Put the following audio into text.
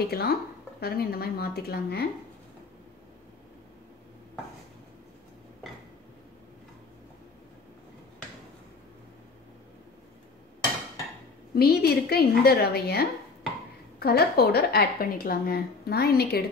மாற்றிக்கலாம். பாருங்கள், இந்த மாதிரி மாற்றிக்கலாங்க. மீதி இருக்க இந்த ரவையை colour powder add பண்ணிக்கலாங்க. நான் இன்றைக்கி